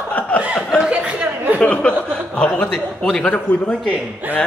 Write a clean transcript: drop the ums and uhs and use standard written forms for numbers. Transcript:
ดูเครียดๆเลย อ๋อปกติเขาจะคุยไม่ค่อยเก่งใช่ไหม